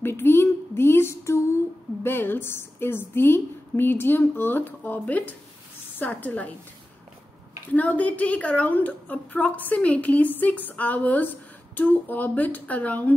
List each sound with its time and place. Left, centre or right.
0.0 s a woman's voice: left
7.7 s a woman's voice: left